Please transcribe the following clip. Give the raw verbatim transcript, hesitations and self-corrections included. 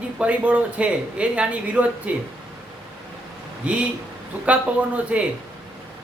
પરિબળો છે એ આની વિરોધ છે. જે સૂકા પવનો છે.